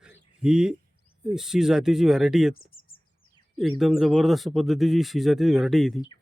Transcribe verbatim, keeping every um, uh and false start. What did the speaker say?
ही C जातीची variety आहेत, एकदम जबरदस्त पद्धतीची सी जातीची व्हरायटी आहे ती.